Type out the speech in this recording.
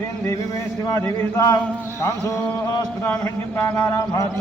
దేవి మే శ్రీమా దేవి తాం కాంసోస్పదాం హిరణ్యప్రాకారాం.